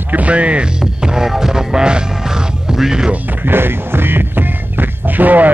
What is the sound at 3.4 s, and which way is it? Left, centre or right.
Music, right.